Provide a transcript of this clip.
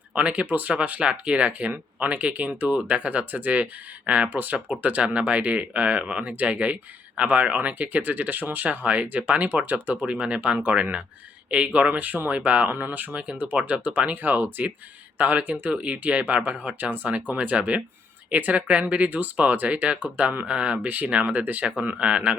অনেকে প্রস্রাব আসলে আটকিয়ে রাখেন। অনেকে কিন্তু দেখা যাচ্ছে যে প্রস্রাব করতে চান না বাইরে অনেক জায়গায়। আবার অনেকের ক্ষেত্রে যেটা সমস্যা হয় যে পানি পর্যাপ্ত পরিমাণে পান করেন না। এই গরমের সময় বা অন্যান্য সময় কিন্তু পর্যাপ্ত পানি খাওয়া উচিত। তাহলে কিন্তু ইউটিআই বারবার হওয়ার চান্স অনেক কমে যাবে। এছাড়া ক্র্যানবেরি জুস পাওয়া যায়। এটা খুব দাম বেশি না। আমাদের দেশে এখন।